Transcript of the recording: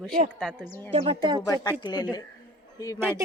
बघू शकता तुम्ही, आम्ही इथं उभा टाकलेले. ही माझी.